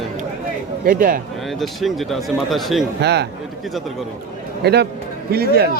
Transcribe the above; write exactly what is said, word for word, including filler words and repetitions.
এটা। হ্যাঁ, এই যে শিং যেটা আছে, মাথায় শিং। হ্যাঁ। এটা কি জাতের গরু? এটা ফ্রিজিয়ান।